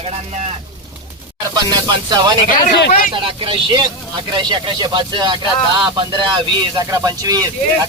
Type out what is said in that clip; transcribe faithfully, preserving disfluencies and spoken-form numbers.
पन्नास, पंचावन्न, अकराशे, अकराशे, अकराशे पाच, अकरा दहा, पंधरा, वीस, अकरा पंचवीस.